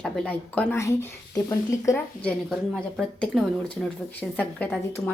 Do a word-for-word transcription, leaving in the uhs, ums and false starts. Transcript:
Bell icon आहे ते पण क्लिक करा, जेणेकरून माझ्या प्रत्येक नवीन व्हिडिओचे नोटिफिकेशन सगळ्यात आधी तुम्हाला.